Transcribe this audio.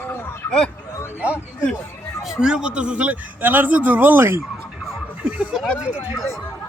শুয়ে পড়তেছে ছেলে, এনার্জি দুর্বল নাকি?